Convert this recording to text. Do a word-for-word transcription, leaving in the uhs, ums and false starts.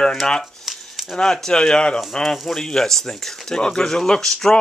Or not. And I tell you, I don't know. What do you guys think? Take well, does it look strong?